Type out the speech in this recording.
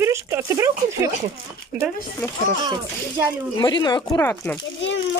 Ты брал конфетку? Да? Ну хорошо. Марина, аккуратно.